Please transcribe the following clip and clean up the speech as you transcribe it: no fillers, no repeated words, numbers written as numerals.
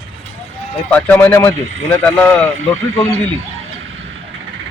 म्हणजे 5व्या महिन्यामध्ये मी त्यांना नोटरी करून दिली.